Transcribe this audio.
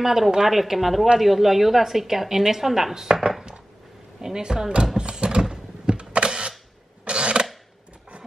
Madrugarle, que madruga Dios lo ayuda, así que en eso andamos. En eso andamos.